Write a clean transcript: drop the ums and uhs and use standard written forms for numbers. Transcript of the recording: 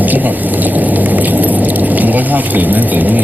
ที่แบบ มันก็ชอบสีนั่นสีนี่